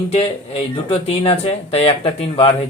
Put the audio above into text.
এই দুটো 3 আছে, তাই একটা 3 বার হয়ে।